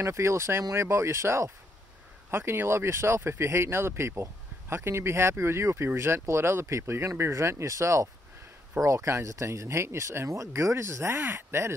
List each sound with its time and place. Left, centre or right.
0.0 s speech: right